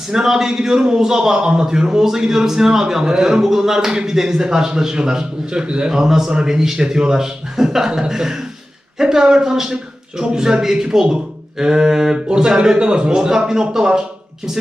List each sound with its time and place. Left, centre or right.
0.1 s speech: centre